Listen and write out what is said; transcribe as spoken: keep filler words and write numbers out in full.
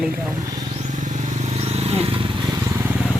Ligaw. Ayan.